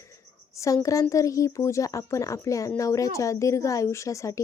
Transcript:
संक्रांत ही पूजा आपण आपल्या नवऱ्याच्या दीर्घ आयुष्यासाठी.